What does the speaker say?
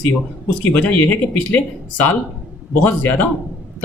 हो। उसकी वजह यह है कि पिछले साल बहुत ज़्यादा।